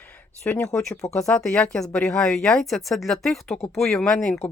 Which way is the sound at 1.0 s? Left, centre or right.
Centre.